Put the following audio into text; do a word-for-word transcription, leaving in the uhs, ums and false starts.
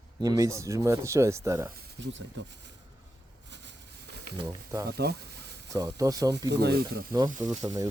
Nie myśl, że moja teściowa jest stara. Rzucaj to. No, tak. A to? Co? To są piguły. Na jutro. No, to zostaw na jutro.